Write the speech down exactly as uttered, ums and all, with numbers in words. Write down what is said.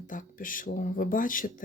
Так пішло. Ви бачите?